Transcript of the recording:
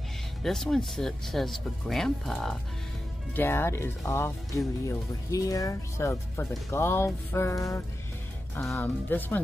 This one says for Grandpa. Dad is off duty over here. So for the golfer. This one